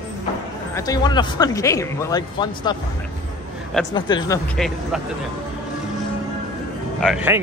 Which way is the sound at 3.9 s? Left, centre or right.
Centre.